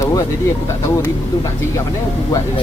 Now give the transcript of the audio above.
Tahu lah, jadi aku tak tahu rim tu nak cari kat mana, aku buat je lah.